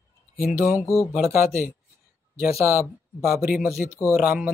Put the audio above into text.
हिंदुओं को भड़काते, जैसा बाबरी मस्जिद को राम।